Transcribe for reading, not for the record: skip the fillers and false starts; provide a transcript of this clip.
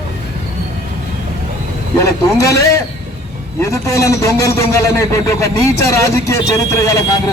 ఇలా దొంగలే ఎదుటోళ్ళని దొంగలు దొంగలు అనేటువంటి ఒక నీచ రాజకీయ చరిత్ర ఇలా కాంగ్రెస్.